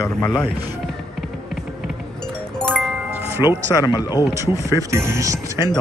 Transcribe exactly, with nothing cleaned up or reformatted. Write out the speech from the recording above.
Out of my life. Floats out of my, oh, two fifty. Did you ten dollars?